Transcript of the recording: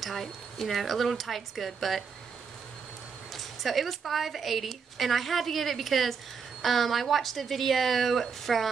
Tight, you know, a little tight's good, but so it was $5.80, and I had to get it because I watched the video from